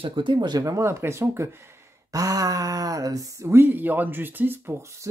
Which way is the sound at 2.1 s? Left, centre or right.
Right.